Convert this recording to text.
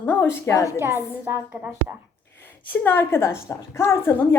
Hoş geldiniz. Hoş geldiniz arkadaşlar. Şimdi arkadaşlar, Kartal'ın